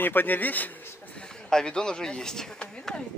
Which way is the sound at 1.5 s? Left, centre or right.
Centre.